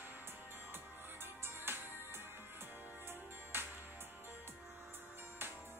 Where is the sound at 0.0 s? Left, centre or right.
Right.